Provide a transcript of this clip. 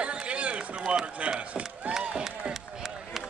Here is the water test.